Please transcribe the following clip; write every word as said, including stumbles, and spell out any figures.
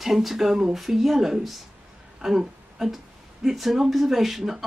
tend to go more for yellows. And I, it's an observation that